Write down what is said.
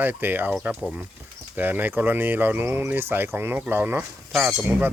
ล่เตะเอาครับผม แต่ในกรณีเรารู้นิสัยของนกเราเนาะถ้าสมมุติว่า